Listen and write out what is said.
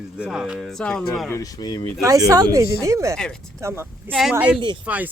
Sizlere tekrar Sağ olun, var olun. görüşmeyi ümit ediyoruz. Faysal Bey'di değil mi? Evet. Tamam. İsmail değil. Faysal.